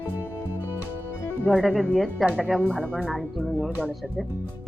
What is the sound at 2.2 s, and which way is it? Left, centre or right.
Speech, right.